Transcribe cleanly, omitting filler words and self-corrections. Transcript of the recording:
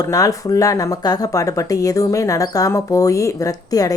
ஒரு நாள் ஃபுல்லாக நமக்காக பாடுபட்டு எதுவுமே நடக்காமல் போய் விரக்தி அடைய.